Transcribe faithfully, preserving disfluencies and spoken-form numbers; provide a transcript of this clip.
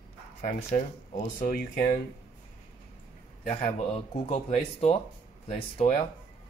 Function. Also, you can they have a Google Play Store, Play Store.